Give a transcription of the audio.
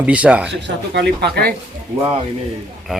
Bisa. Satu kali pakai buang ini.